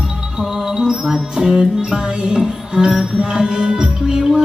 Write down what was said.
ขอบัตรเชิญไป หากใครวิว